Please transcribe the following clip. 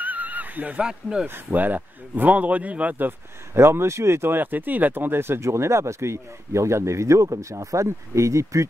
Le 29. Voilà, vendredi 29. Alors monsieur est en RTT, il attendait cette journée-là parce qu'il regarde mes vidéos comme c'est un fan, et il dit putain.